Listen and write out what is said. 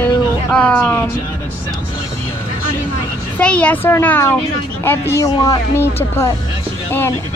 Say yes or no if you want me to put an